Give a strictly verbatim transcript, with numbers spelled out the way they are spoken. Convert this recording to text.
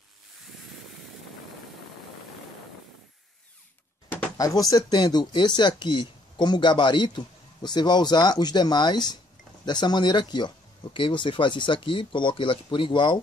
Aí você tendo esse aqui como gabarito, você vai usar os demais dessa maneira aqui, ó. Ok? Você faz isso aqui, coloca ele aqui por igual.